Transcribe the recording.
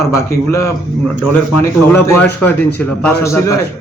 আর বাকিগুলা ডলের পানি। ওগুলা বয়স কয়দিন ছিল? 5000।